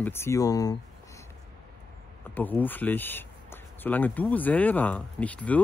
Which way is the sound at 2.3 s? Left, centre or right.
Centre.